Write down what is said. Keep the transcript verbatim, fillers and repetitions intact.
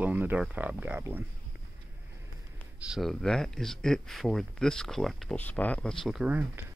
Glow-in-the-dark hobgoblin. So that is it for this collectible spot. Let's look around.